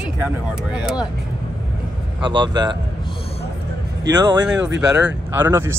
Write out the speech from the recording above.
Cabinet hardware, yeah. Look. I love that. You know the only thing that will be better? I don't know if you've